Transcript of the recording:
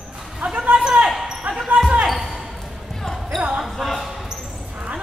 阿金拉出嚟，阿金拉出嚟，俾埋我。